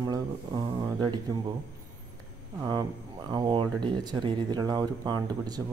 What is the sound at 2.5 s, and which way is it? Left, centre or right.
Speech, centre.